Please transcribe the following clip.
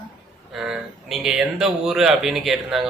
நீங்கள் எந்த ஊர் அப்படின்னு கேட்டிருந்தாங்க.